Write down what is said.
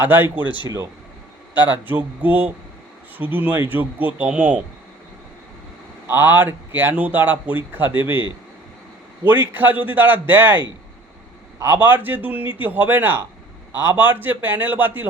আদায় করেছিল, তারা যোগ্য শুধু নয়, যোগ্যতম। আর কেন তারা পরীক্ষা দেবে? পরীক্ষা যদি তারা দেয়, আবার যে দুর্নীতি হবে না, আবার যে প্যানেল বাতিল।